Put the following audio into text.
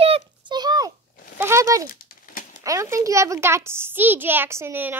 Jack, say hi. Say hi, buddy. I don't think you ever got to see Jaxon in